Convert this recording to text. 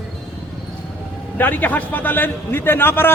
নারীকে হাসপাতালে নিতে না পারা।